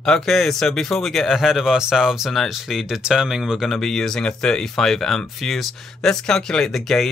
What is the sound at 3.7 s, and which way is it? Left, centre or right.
Speech, centre.